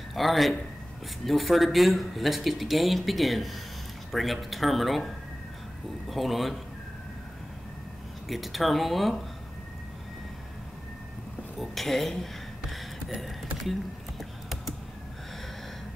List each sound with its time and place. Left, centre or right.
0.1 s speech: centre
8.3 s speech: centre
11.5 s a sound: centre